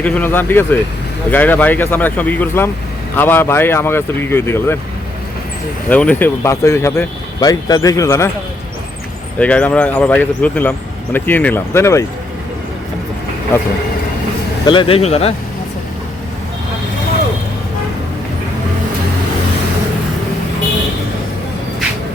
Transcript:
দেখে শুনে যান, ঠিক আছে? গাড়িটা ভাইয়ের কাছে আমরা একসময় বিক্রি করেছিলাম, আবার ভাই আমার কাছে বিক্রি করে দিয়ে গেল, তাই উনি বাচ্চাদের সাথে ভাই তা দেখে শুনে যান। হ্যাঁ, এই গাড়িটা আমরা আবার ভাইয়ের কাছে ফেরত নিলাম, মানে কিনে নিলাম, তাই না ভাই? আচ্ছা, তাহলে দেখে শুনে যান। হ্যাঁ।